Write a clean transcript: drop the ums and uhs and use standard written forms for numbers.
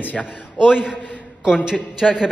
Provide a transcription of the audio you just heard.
Hoy con ChatGPT.